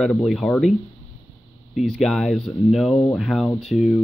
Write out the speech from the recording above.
Incredibly hardy. These guys know how to